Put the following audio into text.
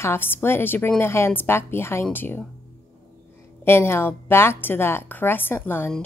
Half split as you bring the hands back behind you. Inhale back to that crescent lunge.